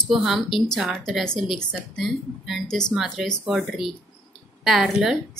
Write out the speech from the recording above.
इसको हम इन चार तरह से लिख सकते हैं and this matra is called ri. Parallel.